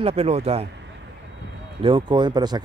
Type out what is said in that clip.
La pelota. León Cohen para sacar.